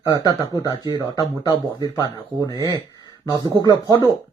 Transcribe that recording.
တၢ်တၤကျိၣ်တၤစ့ဒီးတၢ်မူၤတၢ်ဘှီးသ့ၣ်တဖၣ်န့ၣ်အဃိန့ၣ် သုးခိၣ်ကျၢၢ်ဖီဒိၣ်